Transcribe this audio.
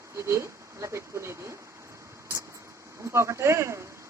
ఇది ఇలా పెట్టుకునేది. ఇంకొకటి.